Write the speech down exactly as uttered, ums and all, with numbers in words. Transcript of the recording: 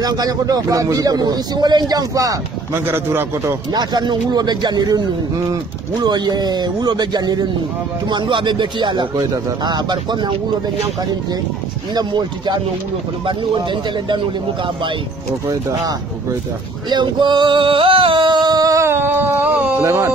Kaña ko do fa bila mu isingole jamfa. Mankara tura koto. Nata no wulo be janirin nu. Wulo ye wulo be janirin nu. Tumando abe beti ala. O koyta tar. Ah, bar ko nan wulo be nyankarin te. Nda molti ta no wulo ko bar ni wonte tele dano le buka bayi. O koyta. O koyta. Lenko. Suleiman.